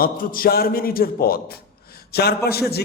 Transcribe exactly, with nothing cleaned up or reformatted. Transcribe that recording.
মাত্র চার মিনিটের পথ। চারপাশে।